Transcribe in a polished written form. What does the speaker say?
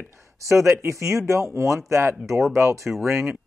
So that if you don't want that doorbell to ring,